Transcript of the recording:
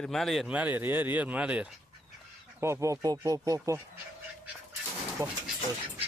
மேலே ஏறு, மேலே ஏறு, ஏறு ஏறு, மேலே ஏறு. போ போ போ போ போ போ போ.